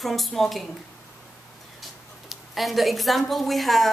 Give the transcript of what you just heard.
From smoking. And the example we have.